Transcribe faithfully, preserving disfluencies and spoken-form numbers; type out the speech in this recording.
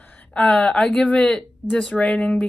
Uh, I give it this rating.